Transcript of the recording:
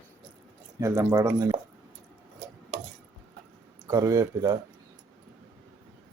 എല്ലാം പാടൊന്ന് കറിവേപ്പില.